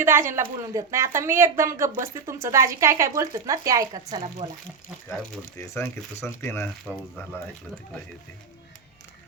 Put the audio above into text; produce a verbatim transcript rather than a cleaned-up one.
दाजींना बोलून देत नाही. आता मी एकदम गप्प बसते. तुमचं दाजी काय काय बोलतात ना ते ऐकत. चला बोला. काय बोलते सांग की, तू सांगते ना, पाऊस झाला इकडं तिकडं हे ते.